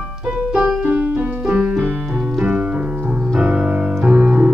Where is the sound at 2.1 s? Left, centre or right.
Centre.